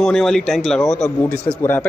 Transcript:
होने वाली टैंक लगाओ तो बूट स्पेस पूरा यहाँ पे।